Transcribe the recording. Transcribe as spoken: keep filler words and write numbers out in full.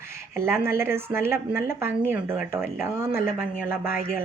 എല്ലാം നല്ല രസം, നല്ല നല്ല ഭംഗിയുണ്ട് കേട്ടോ. എല്ലാം നല്ല ഭംഗിയുള്ള ബാഗുകൾ.